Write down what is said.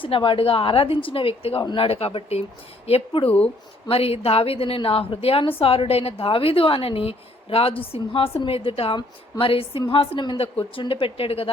వాడుగా, ఆరాధించిన వ్యక్తిగా ఉన్నాడు. కాబట్టి ఎప్పుడు మరి దావీదుని నా హృదయానుసారుడైన దావీదు అనని రాజు సింహాసనం ఎదుట మరి సింహాసనం మీద కూర్చుండి పెట్టాడు కదా.